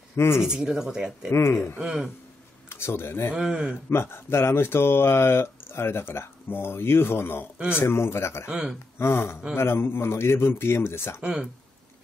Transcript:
次々いろんなことやってっていう。そうだよね。まあ、だからあの人は、あれだから、もう UFO の専門家だから。うん。だから、11PM でさ、